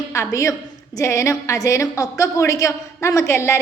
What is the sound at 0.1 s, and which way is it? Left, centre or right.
A woman's voice, left.